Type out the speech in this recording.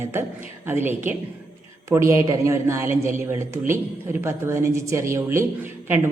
അതിലേക്ക് പൊടിയായിട്ട് അരിഞ്ഞ ഒരു 4-5 അല്ലി വെളുത്തുള്ളി, ഒരു 10-15 ചെറിയ ഉള്ളി, 2.